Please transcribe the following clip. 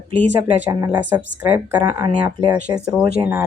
Please आपल्या चॅनलला subscribe करा आणि आपले असेच रोज येणार.